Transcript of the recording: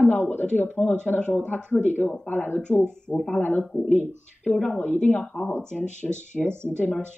到我的这个朋友圈的时候，他特地给我发来了祝福，发来了鼓励，就让我一定要好好坚持学习这门。